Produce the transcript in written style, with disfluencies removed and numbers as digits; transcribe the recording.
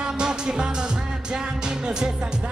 먹기만 한 한 장이면 세상.